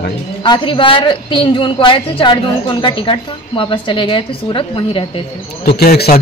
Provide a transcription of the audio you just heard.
आखिरी बार 3 जून को आए थे, 4 जून को उनका टिकट था, वापस चले गए थे सूरत, वहीं रहते थे। तो क्या एक?